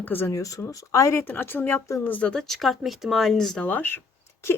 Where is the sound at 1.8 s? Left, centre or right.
Left.